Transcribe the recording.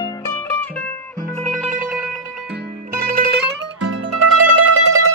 (no speech)